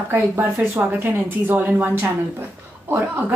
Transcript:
आपका एक बार फिर स्वागत है Nancy's all in one channel पर। और अगर